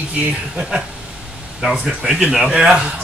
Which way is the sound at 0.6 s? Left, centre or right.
Centre.